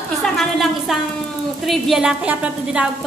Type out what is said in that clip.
Isang ano lang, isang trivia lang, kaya pala ito tinawag.